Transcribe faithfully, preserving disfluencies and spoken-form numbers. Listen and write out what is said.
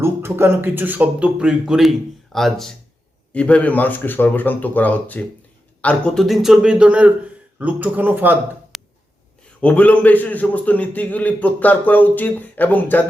লোক ঠকানো কিছু শব্দ প্রয়োগ করেই আজ এভাবে মানুষকে সর্বশান্ত করা হচ্ছে। আর কতদিন চলবে এই ধরনের লোক ঠকানো ফাঁদ? অবিলম্বে এই সমস্ত নীতিগুলি প্রত্যাহার করা উচিত এবং যাদের।